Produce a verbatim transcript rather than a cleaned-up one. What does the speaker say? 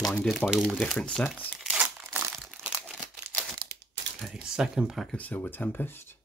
Blinded by all the different sets. Okay, second pack of Silver Tempest.